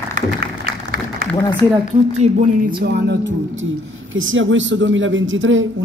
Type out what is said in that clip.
Buonasera a tutti e buon inizio anno a tutti. Che sia questo 2023 un